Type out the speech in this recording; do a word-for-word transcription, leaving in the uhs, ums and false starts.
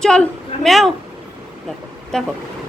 চল ম্যাও, দেখো দেখো।